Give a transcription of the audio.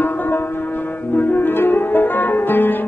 (no speech)